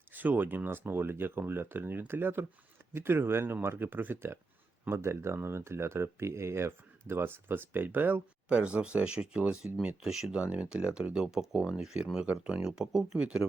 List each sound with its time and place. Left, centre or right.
0.1 s speech: right